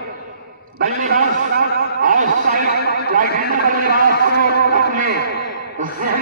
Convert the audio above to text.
बल्लेबाज of side right hander बल्लेबाज को अपने।